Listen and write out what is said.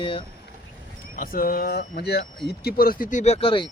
असं म्हणजे इतकी परिस्थिती बेकार आहे.